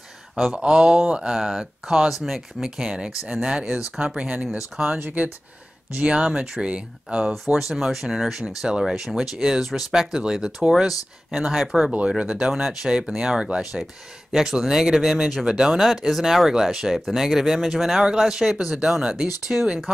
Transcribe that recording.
of all cosmic mechanics, and that is comprehending this conjugate geometry of force and motion, inertia, and acceleration, which is respectively the torus and the hyperboloid, or the donut shape and the hourglass shape. The actual negative image of a donut is an hourglass shape. The negative image of an hourglass shape is a donut. These two in